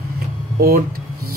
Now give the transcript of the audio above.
Und